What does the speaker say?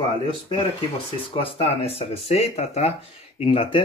Eu espero que vocês gostaram dessa receita, tá? Inglaterra.